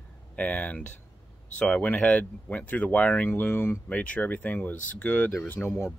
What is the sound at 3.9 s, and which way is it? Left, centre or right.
Speech, left.